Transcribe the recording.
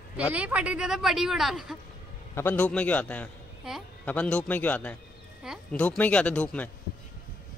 पहले ही फट रही थी तो बड़ी उड़ा। अपन धूप में क्यों आते हैं? हैं? अपन धूप में क्यों आते हैं? हैं? धूप में क्यों आते हैं? धूप में।